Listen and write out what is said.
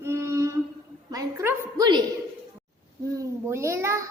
Minecraft boleh? Bolehlah.